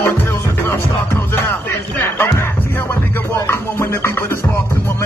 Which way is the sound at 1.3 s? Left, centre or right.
Left.